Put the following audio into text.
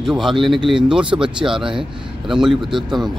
जो भाग लेने के लिए इंदौर से बच्चे आ रहे हैं रंगोली प्रतियोगिता में।